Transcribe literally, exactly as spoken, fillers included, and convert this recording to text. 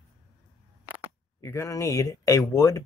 You're gonna need a wood